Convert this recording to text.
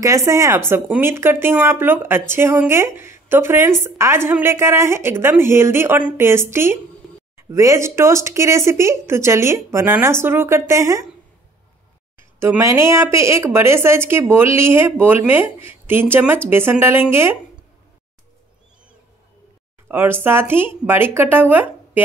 कैसे हैं आप सब? उम्मीद करती हूँ आप लोग अच्छे होंगे। तो फ्रेंड्स, आज हम लेकर आए हैं एकदम हेल्दी और tasty veg toast की रेसिपी। तो चलिए बनाना शुरू करते हैं। तो मैंने यहाँ पे एक बड़े साइज की बोल ली है। बोल में 3 चम्मच बेसन डालेंगे और साथ ही बारीक कटा हुआ।